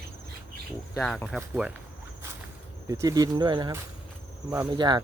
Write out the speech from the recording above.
ปลูกยากนะครับกล้วย อยู่ที่ดินด้วยนะครับ ว่าไม่ยาก